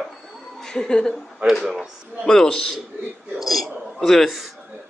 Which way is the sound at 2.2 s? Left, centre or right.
Centre.